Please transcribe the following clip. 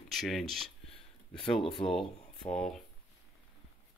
Change the filter flow for.